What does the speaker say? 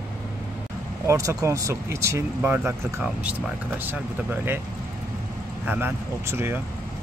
Orta konsol için bardaklık almıştım arkadaşlar. Bu da böyle hemen oturuyor.